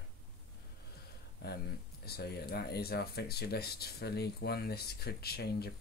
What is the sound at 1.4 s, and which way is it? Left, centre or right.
Speech, left.